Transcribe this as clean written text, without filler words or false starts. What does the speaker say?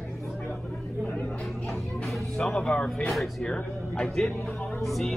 Some of our favorites here. I did see